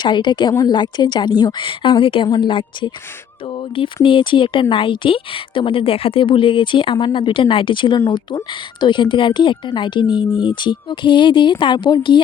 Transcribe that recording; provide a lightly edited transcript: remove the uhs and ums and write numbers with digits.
শাড়িটা কেমন লাগছে জানিও, আমাকে কেমন লাগছে। তো গিফট নিয়েছি একটা নাইটি, তোমাদের দেখাতে ভুলে গেছি। আমার না দুইটা নাইটি ছিল নতুন, তো এখান থেকে আর কি একটা নাইটি নিয়ে নিয়েছি। তো খেয়ে দিয়ে তারপর গিয়ে।